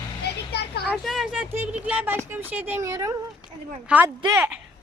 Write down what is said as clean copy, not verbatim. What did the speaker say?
Tebrikler Kaan. Arkadaşlar tebrikler, başka bir şey demiyorum. Hadi bay. Hadi.